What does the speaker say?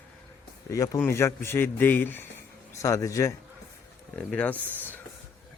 Yapılmayacak bir şey değil. Sadece biraz.